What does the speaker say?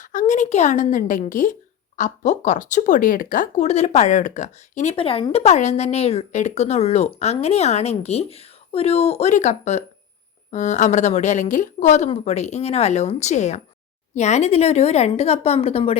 അങ്ങനെയൊക്കെയാണെന്നുണ്ടെങ്കിൽ അപ്പോൾ കുറച്ച് പൊടിയെടുക്കുക, കൂടുതൽ പഴം എടുക്കുക. ഇനിയിപ്പോൾ 2 പഴം തന്നെ എടുക്കുന്നുള്ളൂ, അങ്ങനെയാണെങ്കിൽ ഒരു കപ്പ് അമൃതം പൊടി അല്ലെങ്കിൽ ഗോതമ്പ് പൊടി ഇങ്ങനെ വല്ലതും ചെയ്യാം. ഞാനിതിലൊരു 2 കപ്പ് അമൃതം പൊടി.